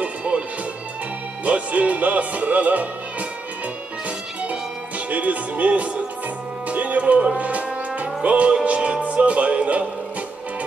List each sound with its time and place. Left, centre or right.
0.0 s music: right
1.4 s music: right
4.4 s music: right